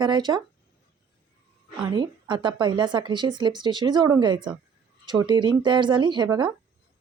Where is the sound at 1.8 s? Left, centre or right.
Centre.